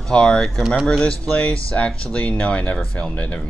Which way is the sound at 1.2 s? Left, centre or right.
Left.